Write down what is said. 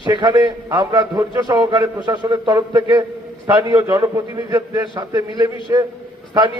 সেখানে আমরা ধৈর্য সহকারে প্রশাসনের তরফ থেকে স্থানীয় জনপ্রতিনিধিদের সাথে মিলেমিশে স্থানীয়।